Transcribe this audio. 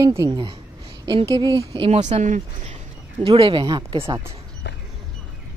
Thing है, इनके भी इमोशन जुड़े हुए हैं आपके साथ।